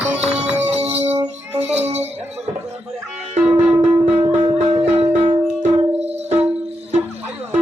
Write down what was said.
ஐயோ.